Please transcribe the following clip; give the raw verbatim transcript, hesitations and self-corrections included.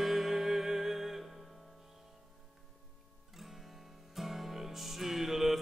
And she left.